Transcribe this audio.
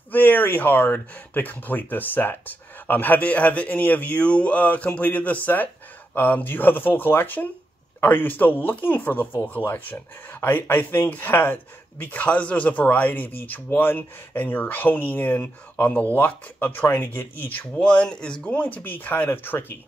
Very hard to complete this set. Have any of you completed the set? Do you have the full collection? Are you still looking for the full collection? I think that because there's a variety of each one and you're honing in on the luck of trying to get each one is going to be kind of tricky.